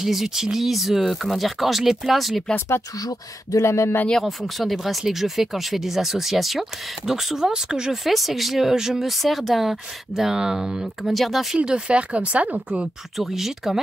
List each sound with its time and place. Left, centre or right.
0.0 s speech: centre
3.5 s speech: left
4.2 s speech: centre
7.9 s speech: centre
9.2 s speech: centre
11.5 s speech: right
13.2 s speech: centre